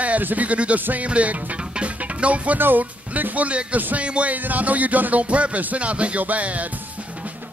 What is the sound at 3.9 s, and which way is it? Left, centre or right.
Music, right.